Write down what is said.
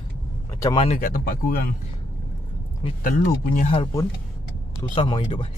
Macam mana kat tempat korang? Ni telur punya hal pun susah mau hidup.